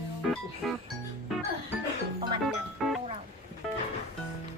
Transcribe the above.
ประมาณนี้นะห้องเรา